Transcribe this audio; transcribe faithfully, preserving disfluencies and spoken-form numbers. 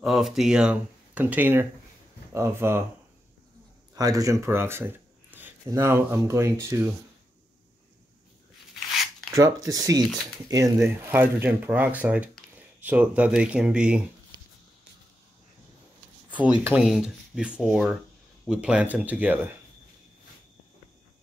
Of the um, container of uh, hydrogen peroxide. And now I'm going to drop the seeds in the hydrogen peroxide so that they can be fully cleaned before we plant them together.